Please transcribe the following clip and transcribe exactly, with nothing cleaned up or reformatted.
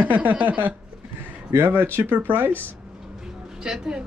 You have a cheaper price?